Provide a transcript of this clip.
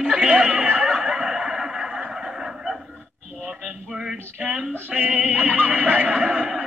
More than words can say.